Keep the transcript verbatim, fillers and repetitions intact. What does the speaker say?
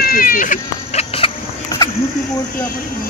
यूट्यूबवरती आपण.